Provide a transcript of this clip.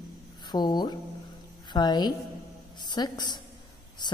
4, 5, 6.